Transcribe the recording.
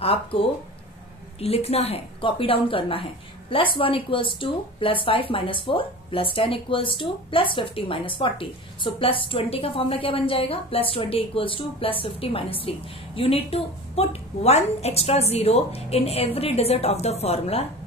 आपको लिखना है, कॉपी डाउन करना है। Plus 1 equals to plus 5 minus 4, plus 10 equals to plus 50 minus 40. So plus 20 का फॉर्मूला क्या बन जाएगा? Plus 20 equals to plus 50 minus 3. You need to put one extra zero in every digit of the formula.